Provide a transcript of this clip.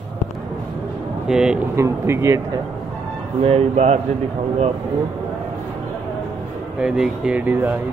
ये entry gate है, मैं अभी बाहर से दिखाऊंगा आपको। ये देखिए डिज़ाइन।